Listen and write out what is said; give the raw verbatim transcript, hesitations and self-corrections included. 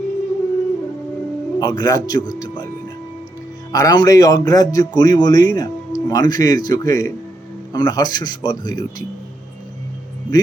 অগ্রাহ্য করতে পারবে না। আর আমরা এই অগ্রাহ্য করি বলেই না মানুষের চোখে আমরা হাস্যাস্পদ হয়ে উঠি।